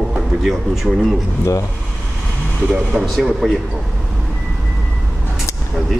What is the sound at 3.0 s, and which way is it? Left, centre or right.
Speech, centre.